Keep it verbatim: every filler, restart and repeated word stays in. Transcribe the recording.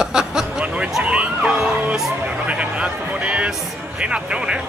Boa noite, lindos! Meu nome é Renato Moniz. Renatão, né?